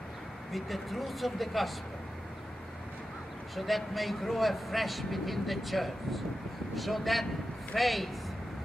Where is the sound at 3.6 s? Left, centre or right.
Centre.